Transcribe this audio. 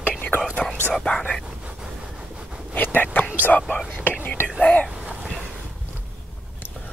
Can you go thumbs up on it? Hit that thumbs up button. Can you do that?